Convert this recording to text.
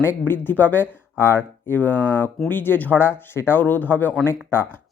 অনেক বৃদ্ধি পাবে, আর কুঁড়ি যে ঝরা সেটাও রোধ হবে অনেকটা।